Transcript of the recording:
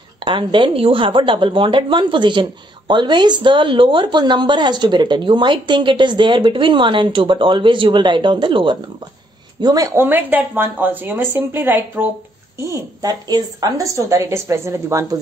And then you have a double bond at one position. Always the lower number has to be written. You might think it is there between 1 and 2, but always you will write down the lower number. You may omit that one also. You may simply write propene. That is understood that it is present at the one position.